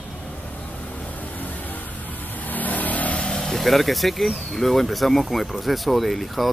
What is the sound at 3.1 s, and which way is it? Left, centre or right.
Speech, centre.